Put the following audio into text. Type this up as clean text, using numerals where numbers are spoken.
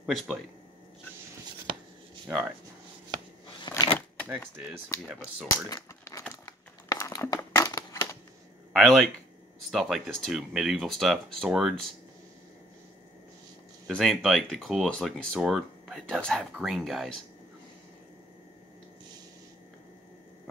Witchblade. Alright. Next is, we have a sword. I like stuff like this too. Medieval stuff. Swords. This ain't like the coolest looking sword, but it does have green, guys.